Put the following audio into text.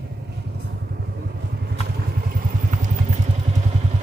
(no speech)